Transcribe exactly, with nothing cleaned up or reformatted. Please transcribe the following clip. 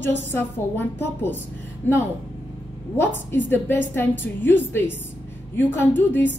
Just serve for one purpose. Now, what is the best time to use this? You can do this.